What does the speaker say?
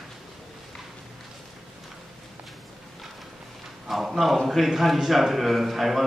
好，那我们可以看一下这个台湾。